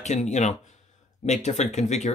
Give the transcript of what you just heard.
I can, you know, make different